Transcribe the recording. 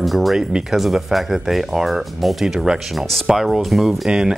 Great because of the fact that they are multi-directional. Spirals move in